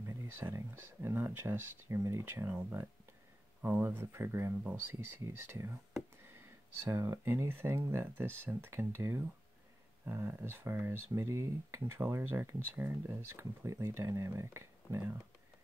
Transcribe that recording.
MIDI settings, and not just your MIDI channel, but all of the programmable CCs too. So anything that this synth can do, as far as MIDI controllers are concerned, is completely dynamic now.